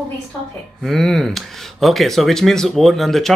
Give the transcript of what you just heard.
All these topics. Okay, so which means அந்த.